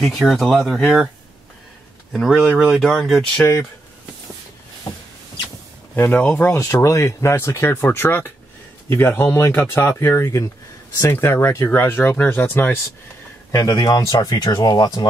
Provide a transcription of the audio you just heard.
Peek here at the leather here. In really, really darn good shape. And overall, just a really nicely cared for truck. You've got HomeLink up top here. You can sync that right to your garage door openers. That's nice. And the OnStar feature as well. Lots and